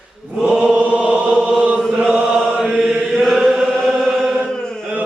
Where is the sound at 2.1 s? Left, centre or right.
Centre.